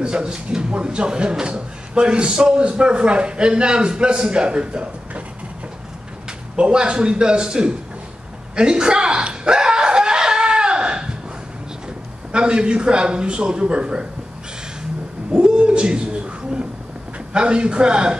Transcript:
I just keep wanting to jump ahead of myself. But he sold his birthright, and now his blessing got ripped out. But watch what he does too. And he cried. Ah! How many of you cried when you sold your birthright? Ooh, Jesus. How many of you cried?